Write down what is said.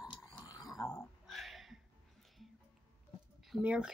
American.